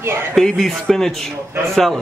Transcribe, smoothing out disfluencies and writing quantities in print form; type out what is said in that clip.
Baby spinach salad.